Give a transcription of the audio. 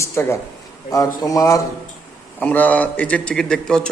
টাকা। আর তোমার আমরা এই যে টিকিট দেখতে পাচ্ছ।